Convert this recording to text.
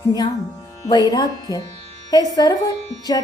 ज्ञान, वैराग्य हे सर्व ज्या.